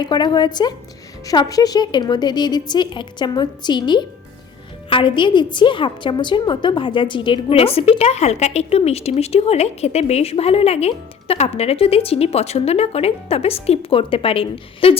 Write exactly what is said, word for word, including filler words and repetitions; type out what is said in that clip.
করা হয়েছে। সবশেষে এর মধ্যে দিয়ে দিচ্ছি এক চামচ চিনি আর দিয়ে দিচ্ছি হাফ চামচের মতো ভাজা জিরের গুঁড়ো। রেসিপিটা হালকা একটু মিষ্টি মিষ্টি হলে খেতে বেশ ভালো লাগে। তো আপনারা যদি চিনি পছন্দ না করেন তবে স্কিপ করতে পারেন। তো।